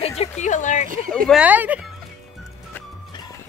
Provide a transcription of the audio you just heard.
Major key alert. Right?